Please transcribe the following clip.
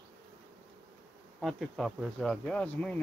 Atâta pe ziua de azi, mâine.